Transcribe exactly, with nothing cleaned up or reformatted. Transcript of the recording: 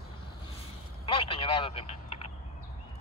Может, и не надо дым.